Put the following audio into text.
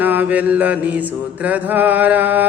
ನಾವೆಲ್ಲ ನೀ ಸೂತ್ರಧಾರ.